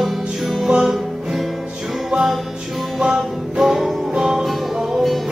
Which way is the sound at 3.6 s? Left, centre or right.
Centre.